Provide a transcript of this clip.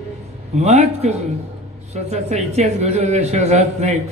मात करून स्वतःचा इतिहास घडवल्याशिवाय राहत नाही.